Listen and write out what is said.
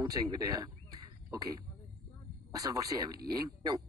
Ting ved det her. Okay. Og så voterer vi lige, ikke? Jo.